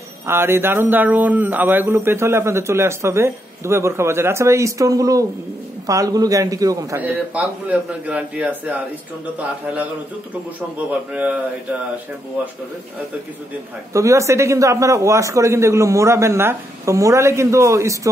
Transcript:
আর এই দারুণ দারুণ আবায়াগুলো পেতে হলে আপনাদের চলে আসতে হবে দুবাই বোরখা বাজার। আচ্ছা ভাই, স্টোনগুলো পালগুলো গ্যারান্টি কিরকম থাকবে? পালগুলো আপনার গ্যারান্টি আছে, আর স্টোনটা তো আঠায় লাগানো যতটুকু সম্ভব আপনারা এটা শ্যাম্পু ওয়াশ করবেন, হয়তো কিছুদিন থাকবে। তো ভিউয়ার্স, এটা কিন্তু আপনারা ওয়াশ করে কিন্তু এগুলো মোড়াবেন না, তো মোড়ালে কিন্তু স্টোন।